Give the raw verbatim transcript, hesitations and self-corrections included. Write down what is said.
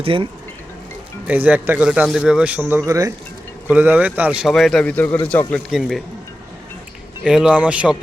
এই যে একটা করে টান দিবে, এবার সুন্দর করে খুলে যাবে। তার সবাই এটা ভিতর করে চকলেট কিনবে। এ হলো আমার শপ।